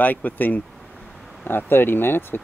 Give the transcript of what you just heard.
Bake within 30 minutes.